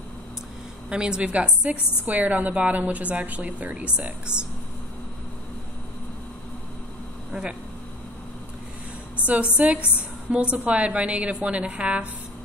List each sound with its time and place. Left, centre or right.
0.8 s a woman's voice: centre
9.2 s a woman's voice: right